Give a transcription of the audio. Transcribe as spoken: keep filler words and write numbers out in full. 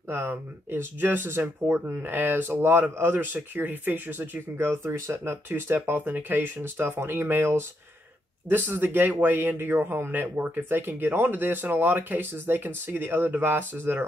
um, is just as important as a lot of other security features that you can go through, setting up two-step authentication stuff on emails. This is the gateway into your home network. If they can get onto this, in a lot of cases, they can see the other devices that are